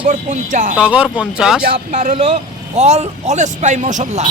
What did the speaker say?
টগর 50। টগর 50। এই যে আপনার হলো অল স্পাই মশলা।